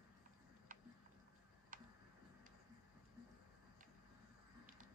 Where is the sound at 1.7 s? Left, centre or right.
Right.